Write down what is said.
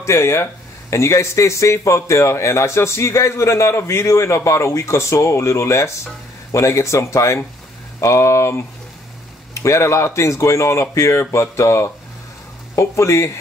There, yeah? And you guys stay safe out there. And I shall see you guys with another video in about a week or so, a little less, when I get some time. We had a lot of things going on up here, but hopefully.